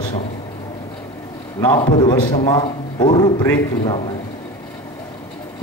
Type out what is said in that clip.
வருஷம் 40 வருஷமா ஒரு பிரேக் இல்லாம.